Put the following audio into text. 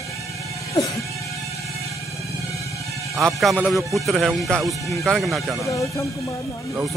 आपका मतलब जो पुत्र है उनका ना क्या नाम है? रोशन कुमार नाम।